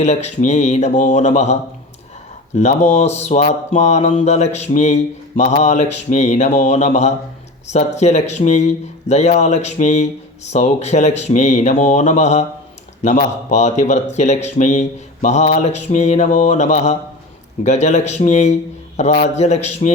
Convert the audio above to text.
లక్ష్మ్యై నమో నమః. నమో స్వాత్మానందలక్ష్మ్యై మహాలక్ష్మ్యై నమో నమః. సత్యలక్ష్మ్యై దయాలక్ష్మ్యై సౌఖ్యలక్ష్మ్యై నమో నమః. నమః పాతివ్రత్యలక్ష్మ్యై మహాలక్ష్మ్యై నమో నమః. గజలక్ష్మ్యై రాజ్యలక్ష్మ్యై.